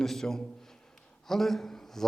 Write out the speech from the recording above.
Але.